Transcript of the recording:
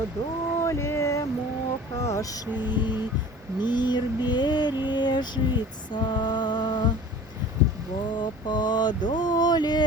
Подоле Мокоши мир бережется. Во Подоле.